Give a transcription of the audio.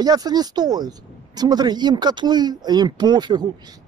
Бояться не стоит. Смотри, им котлы, а им пофигу.